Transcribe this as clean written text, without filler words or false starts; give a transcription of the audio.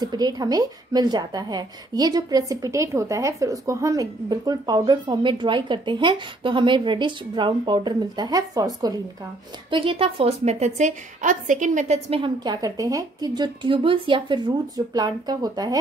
Precipitate हमें मिल जाता है। ये जो प्रेसिपिटेट होता है फिर उसको हम बिल्कुल पाउडर फॉर्म में ड्राई करते हैं तो हमें reddish brown powder मिलता है फॉर्स्कोलिन का। तो ये था फर्स्ट मेथड से। अब सेकेंड मेथड्स में हम क्या करते हैं कि जो ट्यूबर्स या फिर रूट्स जो प्लांट का होता है।